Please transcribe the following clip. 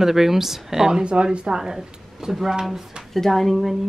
Of the rooms. Courtney's already started to browse the dining menu.